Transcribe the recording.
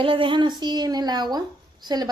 Le dejan así en el agua, se le va.